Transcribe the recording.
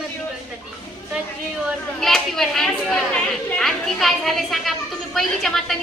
Clap your hands. आणखी काय झाले सांगा तुम्ही पहिलीच्या मताने.